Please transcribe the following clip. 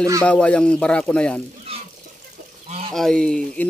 Halimbawa, yung barako na yan ay.